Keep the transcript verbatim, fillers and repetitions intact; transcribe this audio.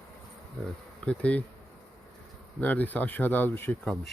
Evet, peteği neredeyse aşağıda az bir şey kalmış.